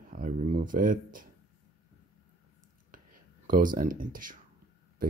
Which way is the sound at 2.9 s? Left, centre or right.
Right.